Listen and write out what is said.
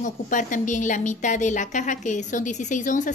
Ocupar también la mitad de la caja, que son 16 onzas.